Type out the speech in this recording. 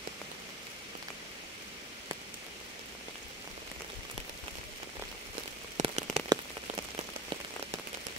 (no speech)